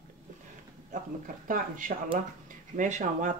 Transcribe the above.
dhaqmi kartaa, insha Allah. Meeshaan waa.